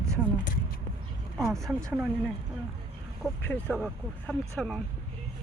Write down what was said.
1,000원. 아, 3,000원이네. 꽃 펴 있어갖고 3,000원.